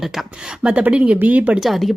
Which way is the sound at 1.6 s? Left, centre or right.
Centre.